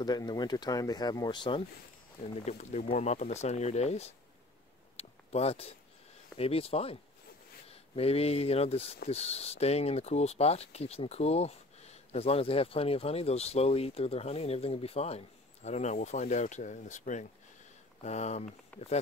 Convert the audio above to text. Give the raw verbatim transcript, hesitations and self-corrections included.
So that in the wintertime they have more sun and they, get, they warm up on the sunnier days. But maybe it's fine. Maybe, you know, this, this staying in the cool spot keeps them cool. As long as they have plenty of honey, they'll slowly eat through their honey and everything will be fine. I don't know. We'll find out uh, in the spring. Um, if that's